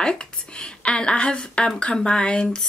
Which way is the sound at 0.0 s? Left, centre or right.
Centre.